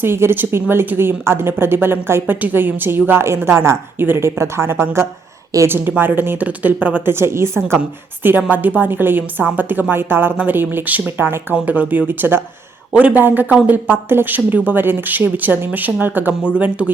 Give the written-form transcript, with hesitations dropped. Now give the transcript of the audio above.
സ്വീകരിച്ച് പിൻവലിക്കുകയും അതിന് പ്രതിഫലം കൈപ്പറ്റുകയും ചെയ്യുക എന്നതാണ് ഇവരുടെ പ്രധാന പങ്ക്. ഏജന്റുമാരുടെ നേതൃത്വത്തിൽ പ്രവർത്തിച്ച ഈ സംഘം സ്ഥിരം മദ്യപാനികളെയും സാമ്പത്തികമായി തളർന്നവരെയും ലക്ഷ്യമിട്ടാണ് അക്കൗണ്ടുകൾ ഉപയോഗിച്ചത്. ഒരു ബാങ്ക് അക്കൗണ്ടിൽ 10 ലക്ഷം രൂപ വരെ നിക്ഷേപിച്ച് നിമിഷങ്ങൾക്കകം മുഴുവൻ തുകയും.